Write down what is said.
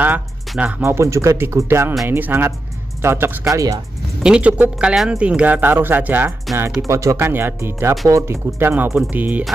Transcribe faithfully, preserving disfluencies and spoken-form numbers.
Nah, maupun juga di gudang. Nah, ini sangat cocok sekali ya. Ini cukup kalian tinggal taruh saja, nah, di pojokan ya, di dapur, di gudang maupun di